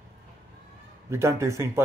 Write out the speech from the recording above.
We don't do things by